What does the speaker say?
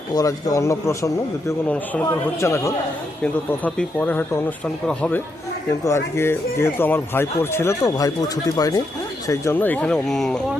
ওর আজকে অন্নপ্রাশন্ন, যদিও কোনো অনুষ্ঠান করা হচ্ছে না এখন, কিন্তু তথাপি পরে হয়তো অনুষ্ঠান করা হবে। কিন্তু আজকে যেহেতু আমার ভাইপোর ছেলে, তো ভাইপো ছুটি পায়নি, সেই জন্য এখানে।